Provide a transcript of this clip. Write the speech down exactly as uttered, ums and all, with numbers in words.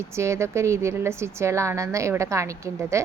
ഏതൊക്കെ രീതിയിലുള്ള സ്റ്റിച്ചുകളാണെന്ന് ഇവിടെ കാണിക്കേണ്ടത്.